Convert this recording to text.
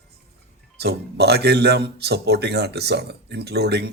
So ബാക്കിയെല്ലാം supporting ആർട്ടിസ്റ്റാണ്, including.